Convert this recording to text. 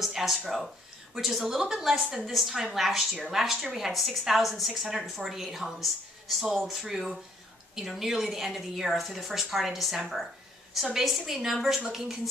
Escrow, which is a little bit less than this time last year. Last year we had 6,648 homes sold through, nearly the end of the year or through the first part of December. So basically numbers looking